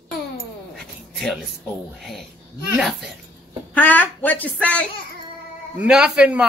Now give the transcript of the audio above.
I can't tell this old hag nothing. Huh? What you say? Nothing, Mom.